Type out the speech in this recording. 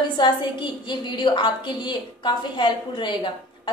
विश्वास है कि ये वीडियो आपके लिए काफ़ी हेल्पफुल रहेगा।